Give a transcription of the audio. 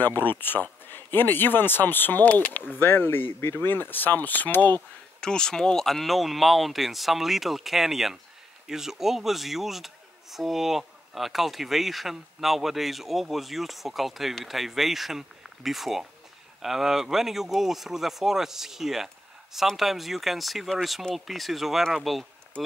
Abruzzo. In even some small valley between some small, two small unknown mountains, some little canyon is always used for cultivation nowadays, always used for cultivation before. When you go through the forests here, sometimes you can see very small pieces of arable